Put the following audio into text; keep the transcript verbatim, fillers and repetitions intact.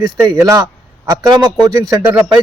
ఎలా? అక్రమ కోచింగ్ సెంటర్లపై.